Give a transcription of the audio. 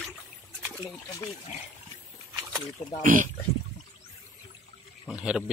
Lito big. Lito dabok. Pang herbe.